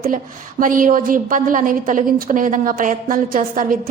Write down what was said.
మరి ఈ రోజు ఇబ్బందులు అనేవి తొలగించుకునే విధంగా ప్రయత్నాలు చేస్తారు.